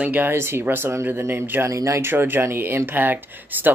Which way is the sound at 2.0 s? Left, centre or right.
Right.